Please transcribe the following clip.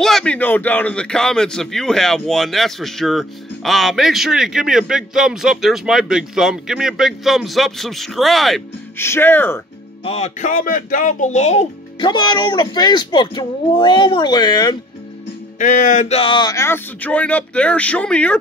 Let me know down in the comments if you have one, that's for sure. Make sure you give me a big thumbs up. There's my big thumb. Give me a big thumbs up. Subscribe, share, comment down below. Come on over to Facebook, to Roverland, and ask to join up there. Show me your